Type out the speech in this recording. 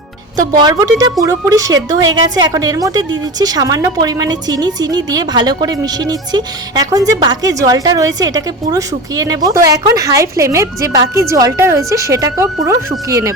তো বরবটিটা পুরোপুরি সেদ্ধ হয়ে গেছে। এখন এর মধ্যে দিয়ে দিচ্ছি সামান্য পরিমাণে চিনি। চিনি দিয়ে ভালো করে মিশিয়ে নিচ্ছি। এখন যে বাকি জলটা রয়েছে এটাকে পুরো শুকিয়ে নেব। তো এখন হাই ফ্লেমে যে বাকি জলটা রয়েছে সেটাকেও পুরো শুকিয়ে নেব।